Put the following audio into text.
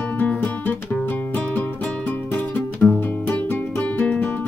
(no speech)